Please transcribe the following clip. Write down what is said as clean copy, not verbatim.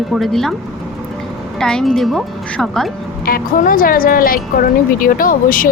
করে দিলাম। টাইম দেব সকাল। এখনও যারা যারা লাইক করনি ভিডিওটা অবশ্যই।